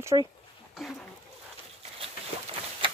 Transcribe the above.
Tree.